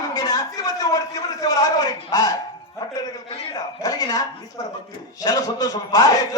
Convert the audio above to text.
శివ శివుడు శివుడు శివరాఘవరెడ్డి. కలిగిన కలిగిన ఈశ్వర భక్తుడు. చాలా సంతోషం.